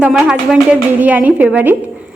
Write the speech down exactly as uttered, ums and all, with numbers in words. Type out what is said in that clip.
আমার হাজব্যান্ডের বিরিয়ানি ফেভারিট।